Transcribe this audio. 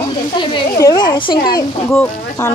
Dewe sing ki nggo.